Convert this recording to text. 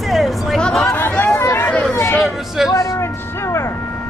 Like public services. Water and sewer.